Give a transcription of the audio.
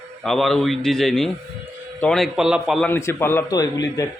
আবার ওই ডিজাইনই তো অনেক পাল্লা, পাল্লার নিচে পাল্লা, তো এগুলি।